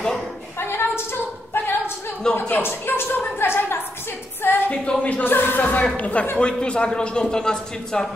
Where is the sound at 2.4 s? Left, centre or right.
Left.